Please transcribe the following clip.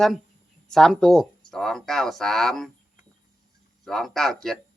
ท่านสามตัว 293 297